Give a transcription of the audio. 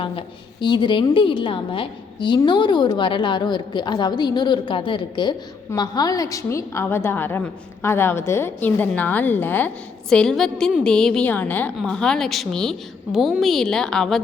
இது ரெண்டும் இல்லாமல் இன்னொரு ஒரு வரலாறும் இருக்குது. அதாவது இன்னொரு ஒரு கதை இருக்குது, மகாலட்சுமி அவதாரம். அதாவது இந்த நாளில் செல்வத்தின் தேவியான மகாலட்சுமி பூமியில்.